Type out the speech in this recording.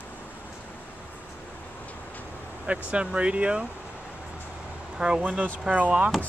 XM radio, power windows, power locks.